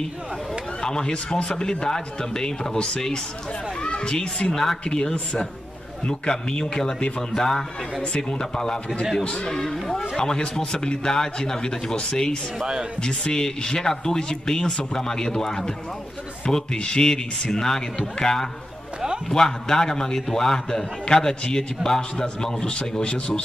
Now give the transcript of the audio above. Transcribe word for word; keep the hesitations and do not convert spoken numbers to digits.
Há uma responsabilidade também para vocês de ensinar a criança no caminho que ela deva andar, segundo a palavra de Deus. Há uma responsabilidade na vida de vocês de ser geradores de bênção para Maria Eduarda. Proteger, ensinar, educar, guardar a Maria Eduarda cada dia debaixo das mãos do Senhor Jesus.